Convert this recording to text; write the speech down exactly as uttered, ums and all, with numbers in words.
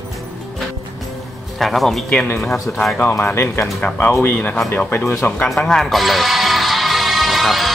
ค่ะครับผมอีกเกมหนึ่งนะครับ สุดท้ายก็มาเล่นกันกับ อาร์ โอ วี นะครับ เดี๋ยวไปดูส่วนการตั้งค่าก่อนเลย นะครับ